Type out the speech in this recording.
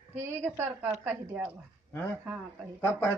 ठीक है सरकार, कह दिया अब। हैं? हाँ, कही। कब कह?